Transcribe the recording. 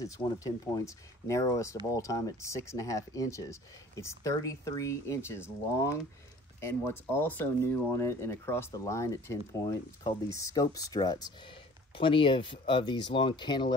It's one of TenPoint's narrowest of all time at 6.5 inches. It's 33 inches long. And what's also new on it and across the line at TenPoint, it's called these scope struts. Plenty of these long